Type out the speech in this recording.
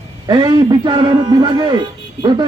এই বিচার বিভাগে গত